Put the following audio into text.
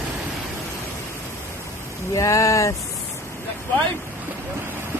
Yes. Next wave.